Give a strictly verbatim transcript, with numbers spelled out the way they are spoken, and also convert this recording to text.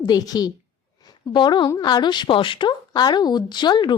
দেখি, বরং আরও স্পষ্ট, আরও উজ্জ্বল রূপ।